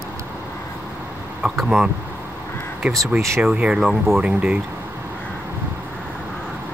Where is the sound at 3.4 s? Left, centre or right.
Centre.